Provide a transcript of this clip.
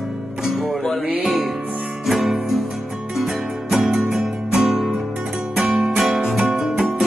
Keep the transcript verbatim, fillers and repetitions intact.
פולנית.